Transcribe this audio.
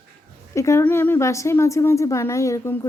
এ কারণে আমি বাসায় মাঝে মাঝে বানাই এরকম।